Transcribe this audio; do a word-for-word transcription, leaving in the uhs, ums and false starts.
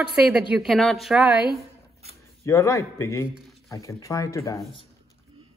Say that you cannot try. You're right, Piggy. I can try to dance.